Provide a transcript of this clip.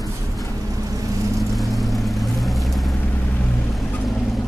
(no speech)